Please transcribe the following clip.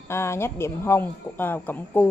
Nhất Điểm Hồng, Cẩm Cù.